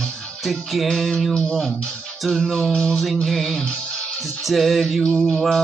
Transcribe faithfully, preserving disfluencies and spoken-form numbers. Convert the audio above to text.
The game you won, the losing hand, to tell you.